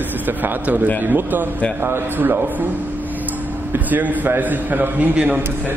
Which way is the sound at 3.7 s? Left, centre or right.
Right.